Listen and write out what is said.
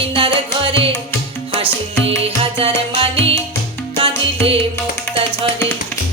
ঘরে হাসিলে হাজার মানি, কাঁদিলে মুক্তা ঝরে।